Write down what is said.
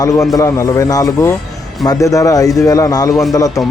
444, మధ్య ధర 5,490.